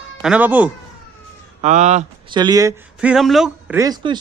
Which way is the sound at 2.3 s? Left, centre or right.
Centre.